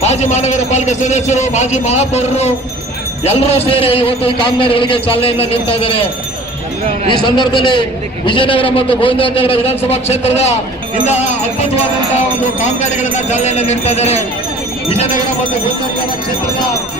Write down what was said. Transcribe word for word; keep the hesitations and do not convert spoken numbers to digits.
ಮಾಜಿ ಮಹಾನಗರ ಪಾಲಿಕೆ ಸದಸ್ಯರು, ಮಾಜಿ ಮಹಾಪೌರರು ಎಲ್ಲರೂ ಸೇರಿ ಇವತ್ತು ಈ ಕಾಮಗಾರಿಗಳಿಗೆ ಚಾಲನೆಯನ್ನ ನೀಡ್ತಾ ಇದ್ದಾರೆ. ಈ ಸಂದರ್ಭದಲ್ಲಿ ವಿಜಯನಗರ ಮತ್ತು ಗೋವಿಂದರಾಜನಗರ ವಿಧಾನಸಭಾ ಕ್ಷೇತ್ರದ ಇಂದ ಅದ್ಭುತವಾದಂತಹ ಒಂದು ಕಾಮಗಾರಿಗಳನ್ನ ಚಾಲನೆಯನ್ನ ನೀಡ್ತಾ ಇದ್ದಾರೆ. ವಿಜಯನಗರ ಮತ್ತು ಗೋವಿಂದರಾಜನಗರ ಕ್ಷೇತ್ರದ.